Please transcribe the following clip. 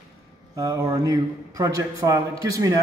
Or a new project file. It gives me an